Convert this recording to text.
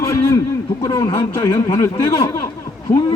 걸린 부끄러운 한자 현판을 떼고.